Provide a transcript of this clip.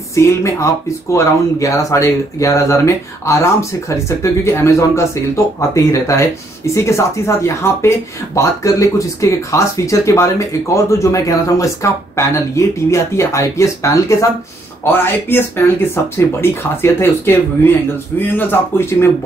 Cell में आप इसको अराउंड 11,500 में आराम से खरीद सकते हो, क्योंकि अमेज़न का सेल तो आते ही रहता है। इसी के साथ ही साथ यहाँ पे बात कर ले कुछ इसके खास फीचर के बारे में। एक और तो जो मैं कहना चाहूंगा, इसका पैनल, ये टीवी आती है आईपीएस पैनल के साथ, और आईपीएस पैनल की सबसे बड़ी खासियत है उसके view angles. View angles आपको इस टीवी में